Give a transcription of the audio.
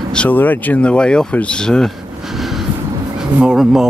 So they're edging their way up as more and more